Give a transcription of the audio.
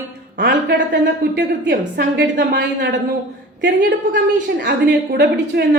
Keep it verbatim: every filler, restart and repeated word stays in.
ആൾക്കടത്തെന്ന കുറ്റകൃത്യം സംഘടിതമായി നടന്നു. തിരഞ്ഞെടുപ്പ് കമ്മീഷൻ അതിന് കുടപിടിച്ചു എന്ന.